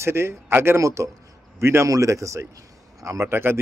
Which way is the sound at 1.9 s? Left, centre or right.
Right.